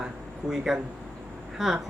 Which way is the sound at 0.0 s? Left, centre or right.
Centre.